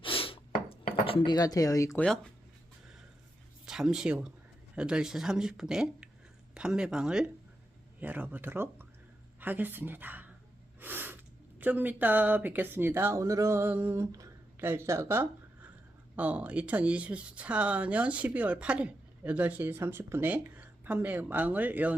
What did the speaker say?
준비가 되어 있고요. 잠시 후 8시 30분에 판매방을 열어보도록 하겠습니다. 좀 이따 뵙겠습니다. 오늘은 날짜가 2024년 12월 8일 8시 30분에 판매방을 연.